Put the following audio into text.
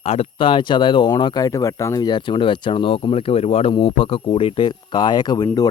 അടുത്ത ആഴ്ച, അതായത് ഓണമൊക്കെ ആയിട്ട് വെട്ടാമെന്ന് വിചാരിച്ചുകൊണ്ട് വെച്ചാണ്. നോക്കുമ്പോഴേക്ക് ഒരുപാട് മൂപ്പൊക്കെ കൂടിയിട്ട് കായൊക്കെ വിണ്ടു.